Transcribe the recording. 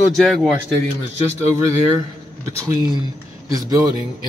Jaguar Stadium is just over there between this building.